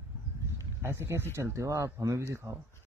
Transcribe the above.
ऐसे कैसे चलते हो आप, हमें भी सिखाओ।